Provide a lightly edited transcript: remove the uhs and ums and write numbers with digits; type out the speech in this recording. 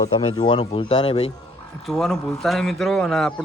તમે જોવાનું ભૂલતા નહીં ભાઈ. જોવાનું ભૂલતા નહીં મિત્રો. અને આપણું.